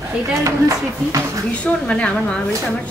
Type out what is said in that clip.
এটার কোনো স্মৃতি? ভীষণ, মানে আমার মামার বাড়িতে আমার।